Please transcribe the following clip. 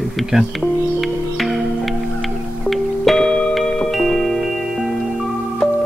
If we can.